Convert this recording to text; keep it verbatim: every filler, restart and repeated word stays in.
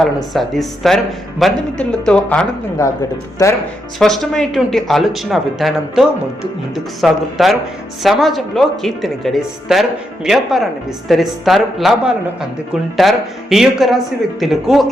సాధిస్తారు. బంధుమిత్రులతో ఆనందంగా గడుపుతారు. స్పష్టమైనటువంటి ఆలోచన విధానంతో ముందు ముందుకు సాగుతారు. సమాజంలో కీర్తిని గడిస్తారు. వ్యాపారాన్ని విస్తరిస్తారు. లాభాలను అందుకుంటారు. ఈ యొక్క రాశి వ్యక్తులకు.